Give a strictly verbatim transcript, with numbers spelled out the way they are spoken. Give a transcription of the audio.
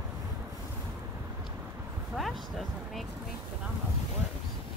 Flash doesn't make makes it almost worse.